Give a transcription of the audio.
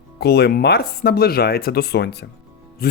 Коли Марс наближається до Сонця.